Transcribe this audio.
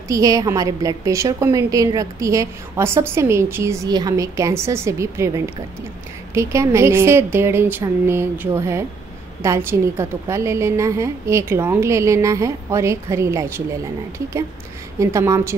है, हमारे blood pressure को मेंटेन रखती है और सबसे मेन चीज़ ये हमें कैंसर से भी प्रिवेंट करती है। ठीक है, मैंने 1 से 1.5 इंच हमने जो है दालचीनी का टुकड़ा ले लेना है, एक लौंग ले लेना है और एक हरी इलायची ले लेना है। ठीक है, इन तमाम चीज़।